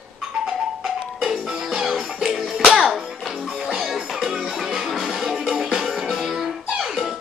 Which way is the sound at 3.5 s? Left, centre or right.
Right.